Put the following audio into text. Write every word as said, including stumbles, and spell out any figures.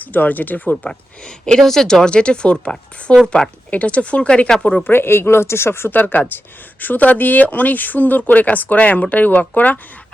জর্জেটের four part. এটা হচ্ছে জর্জেটের four part, four part. এটা হচ্ছে ফুলকারি কাপড়ের উপরে। এইগুলো হচ্ছে সব সুতার কাজ, সুতা দিয়ে অনেক সুন্দর করে কাজ করা, এমব্রয়ডারি ওয়ার্ক করা।